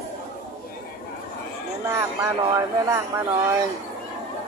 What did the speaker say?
แม่นาคมาหน่อย แม่นาคมาหน่อย